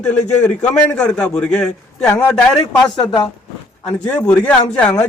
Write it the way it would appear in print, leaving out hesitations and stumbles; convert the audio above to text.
जे रिकमेंड करता भुरगे ते हांगा डायरेक्ट पास जाता आनी जे भुरगे आमचे हांगा.